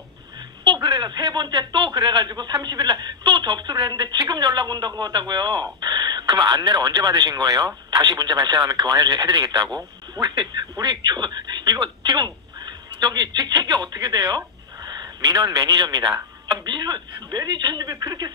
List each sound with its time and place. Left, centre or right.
0.8 s a man's voice: right